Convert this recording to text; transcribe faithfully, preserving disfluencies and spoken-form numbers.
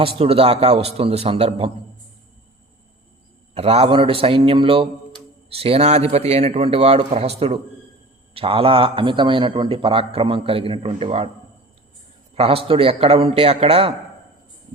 ప్రహస్తుడు దాకా వస్తుంది సందర్భం. రావణుడి సైన్యంలో సేనాధిపతి అయినటువంటి వాడు ప్రహస్తుడు. చాలా అమితమైనటువంటి పరాక్రమం కలిగినటువంటి వాడు. ప్రహస్తుడు ఎక్కడ ఉంటే అక్కడ.